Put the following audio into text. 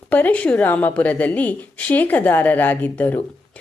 ಪರಶುರಾಮಪುರದಲ್ಲಿ ಶೇಖದಾರರಾಗಿದ್ದರು.